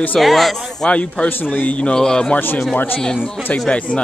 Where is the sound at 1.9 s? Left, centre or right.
Centre.